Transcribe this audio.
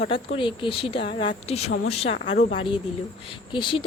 হঠাৎ করে ক্রেসিডা রাত্রির সমস্যা আরও বাড়িয়ে দিল। ক্রেসিডা।